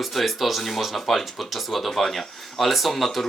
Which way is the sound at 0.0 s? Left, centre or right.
Centre.